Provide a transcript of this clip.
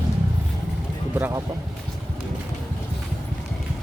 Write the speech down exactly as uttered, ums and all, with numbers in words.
Sobra ka pa.